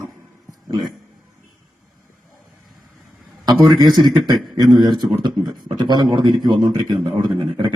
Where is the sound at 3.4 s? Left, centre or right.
Right.